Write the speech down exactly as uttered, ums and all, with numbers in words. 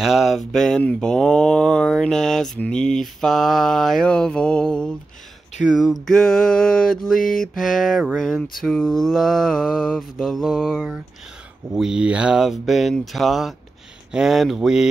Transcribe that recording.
Have been born as Nephi of old, to goodly parents who love the Lord. We have been taught and we